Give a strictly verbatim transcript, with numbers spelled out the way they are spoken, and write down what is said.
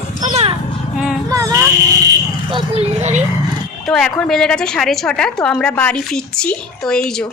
হুম। তো এখন বেজে গেছে সাড়ে ছটা, তো আমরা বাড়ি ফিরছি। তো এই যে।